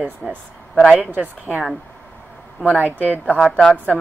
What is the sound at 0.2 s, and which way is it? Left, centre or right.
A woman's voice, centre.